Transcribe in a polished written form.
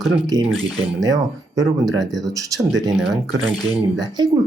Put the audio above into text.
그런 게임이기 때문에요. 여러분들한테도 추천드리는 그런 게임입니다. 해골.